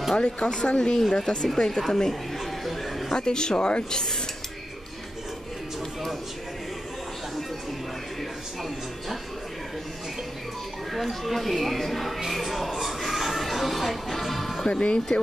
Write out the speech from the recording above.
Olha que calça linda, tá 50 também. Ah, tem shorts.